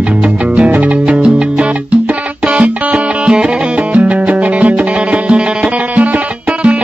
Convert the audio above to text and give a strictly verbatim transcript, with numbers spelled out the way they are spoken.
(no speech)